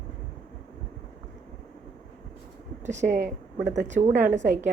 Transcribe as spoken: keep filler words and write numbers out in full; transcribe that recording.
പക്ഷേ ഇവിടുത്തെ ചൂടാണ് സഹിക്കാൻ.